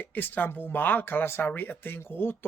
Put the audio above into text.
အစ္စတန်ဘူမှာဂလာဆာရီအသင်းကို